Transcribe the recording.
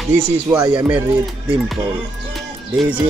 This is why I married Dimple. This